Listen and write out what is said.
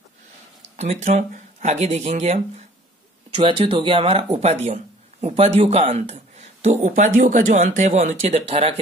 तो मित्रों आगे देखेंगे हम, छुआछूत हो गया हमारा उपाधियों का अंत। तो उपाधियों का जो अंत है वो अनुच्छेद 18 के।